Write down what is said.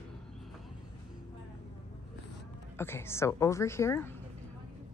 Okay, so over here,